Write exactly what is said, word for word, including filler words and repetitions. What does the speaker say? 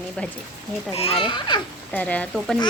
आणि भजे हे करणार आहे. तर तो पण.